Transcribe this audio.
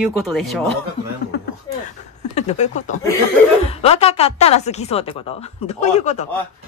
いうことでしょう。若くないもんな。どういうこと？若かったら好きそうってこと？どういうこと？おい。